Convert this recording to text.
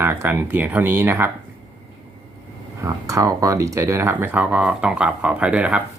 กันเพียงเท่านี้นะครับ หากเข้าก็ดีใจด้วยนะครับ ไม่เข้าก็ต้องกราบขออภัยด้วยนะครับ